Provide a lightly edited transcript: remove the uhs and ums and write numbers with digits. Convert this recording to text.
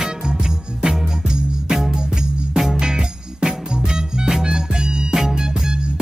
(no speech)